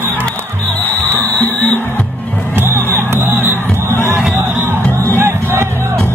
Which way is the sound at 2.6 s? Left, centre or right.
Right.